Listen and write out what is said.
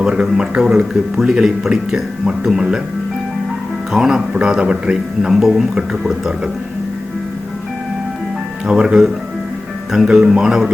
அவர்கள் மற்றவர்களுக்கு புள்ளிகளை படிக்க மட்டுமல்ல, காணப்படாதவற்றை நம்பவும் கற்றுக் கொடுத்தார்கள். அவர்கள் தங்கள் மாணவர்கள்.